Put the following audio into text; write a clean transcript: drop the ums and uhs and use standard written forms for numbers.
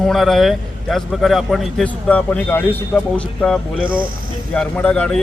होणार आहे. त्याचप्रकारे आपण इथे सुद्धा आपण ही गाडीसुद्धा पाहू शकता, बोलेरो ही आर्माडा गाडी.